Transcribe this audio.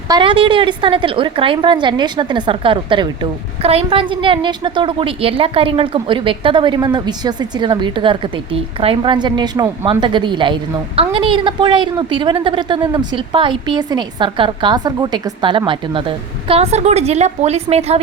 പരാതിയുടെ അടിസ്ഥാനത്തിൽ ഒരു ക്രൈംബ്രാഞ്ച് അന്വേഷണത്തിന് സർക്കാർ ഉത്തരവിട്ടു. ക്രൈംബ്രാഞ്ചിന്റെ അന്വേഷണത്തോടുകൂടി എല്ലാ കാര്യങ്ങൾക്കും ഒരു വ്യക്തത വരുമെന്ന് വിശ്വസിച്ചിരുന്ന വീട്ടുകാർക്ക് തെറ്റി. ക്രൈംബ്രാഞ്ച് അന്വേഷണവും മന്ദഗതിയിലായിരുന്നു. അങ്ങനെയിരുന്നപ്പോഴായിരുന്നു തിരുവനന്തപുരത്ത് നിന്നും ശില്പ IPSനെ സർക്കാർ കാസർഗോട്ടേക്ക് സ്ഥലം മാറ്റുന്നത്. കാസർഗോഡ് ജില്ലാ പോലീസ് മേധാവി.